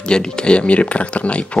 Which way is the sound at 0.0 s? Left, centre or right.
Centre.